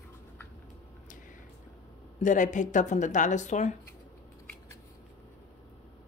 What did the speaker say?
That I picked up from the dollar store.